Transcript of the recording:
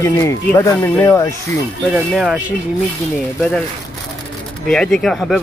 جنيه بدل من 120. بدل 120 ب 100 جنيه. بدل بيعد كام حبايه؟